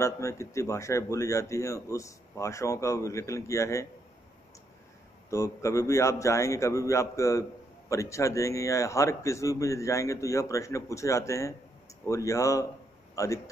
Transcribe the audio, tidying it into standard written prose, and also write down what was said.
भारत में कितनी भाषाएं बोली जाती हैं, उस भाषाओं का विकलन किया है। तो कभी भी आप जाएंगे, कभी भी आप परीक्षा देंगे या हर किसी भी जाएंगे तो यह प्रश्न पूछे जाते हैं और यह अधिकतर।